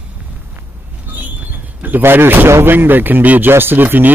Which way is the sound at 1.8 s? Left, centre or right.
Right.